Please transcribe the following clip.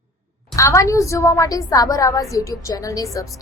આવા ન્યૂઝ જોવા માટે સાબર આવાજ યુટ્યુબ ચેનલને સબસ્ક્રાઇબ.